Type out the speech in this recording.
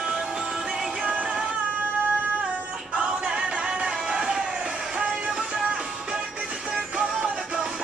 문을 열어. Oh 나나나 달려보자 별빛이 뚫고.